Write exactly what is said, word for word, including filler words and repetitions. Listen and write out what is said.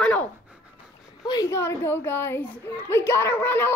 We gotta go, guys. We gotta run away.